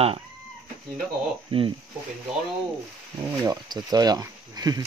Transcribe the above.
Yom, txawv txawv yom.